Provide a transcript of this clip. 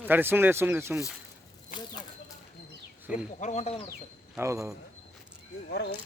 ತಡಿ, ಸುಮ್ಮನೆ ಸುಮ್ಮನೆ ಸುಮ್ಮನೆ ಸುಮ್ಮನೆ. ಹೊರಗೆ ಹೊಂಟದ ನೋಡ್ರಿ ಸರ್. ಹೌದು ಹೌದು. ಈಗ ಹೊರಗೆ.